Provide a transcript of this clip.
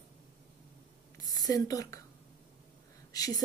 Se întorc și se